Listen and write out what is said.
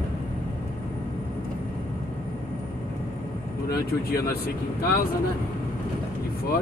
Durante o dia nós ficamos em casa, né? E fora.